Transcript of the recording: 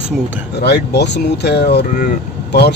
Smooth है, ride बहुत smooth है और पावर।